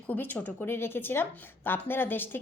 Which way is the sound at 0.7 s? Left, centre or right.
Left.